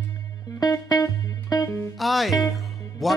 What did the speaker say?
I.